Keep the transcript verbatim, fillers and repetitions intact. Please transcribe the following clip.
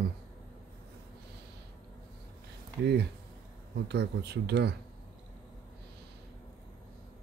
И вот так вот сюда.